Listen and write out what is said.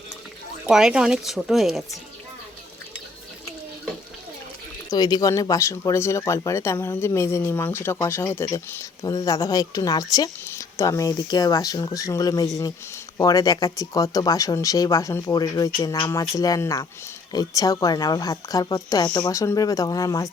কড়াইটা অনেক ছোট হয়ে গেছে। তো এদিকে অনেক বাসন পড়েছিল কলপারে, তাই আমি ভাবলাম যে মেজে নিই, মাংসটা কষা হতে দে। তোমাদের দাদাভাই একটু নাড়ছে, তো আমি এদিকে বাসন কোসনগুলো মেজে নিই। পরে দেখাচ্ছি কত বাসন, সেই বাসন পড়ে রয়েছে, না মাজলে আর না, ইচ্ছাও করে না। আবার ভাত খাওয়ার পর তো এত বাসন বেরোবে, তখন আর।